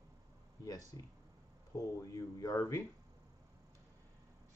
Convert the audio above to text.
Jesse Puljujarvi.